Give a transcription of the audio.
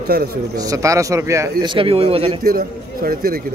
1700 रुपया। 1700 रुपया। इसका भी वही वजन है। 13, 13.5 किलो।